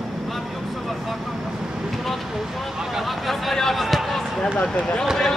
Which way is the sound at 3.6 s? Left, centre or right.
Centre.